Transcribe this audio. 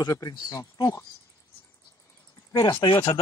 Уже, в принципе, он стух. Теперь остается